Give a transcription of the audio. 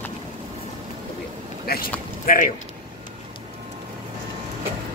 Leche, perro.